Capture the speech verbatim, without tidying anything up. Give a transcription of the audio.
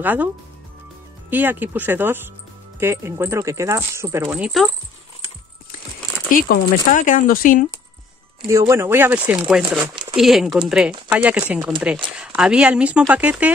Colgado. Y aquí puse dos que encuentro que queda súper bonito. Y como me estaba quedando sin, digo, bueno, voy a ver si encuentro. Y encontré, vaya que sí encontré. Había el mismo paquete.